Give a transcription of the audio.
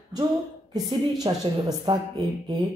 जो किसी भी शासन व्यवस्था के